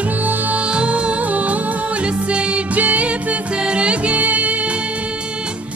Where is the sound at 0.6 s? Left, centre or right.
Right.